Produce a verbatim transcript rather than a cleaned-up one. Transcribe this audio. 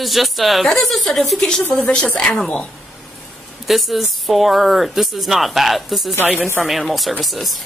Is just a... That is a certification for the vicious animal. This is for, this is not that. This is not even from Animal Services.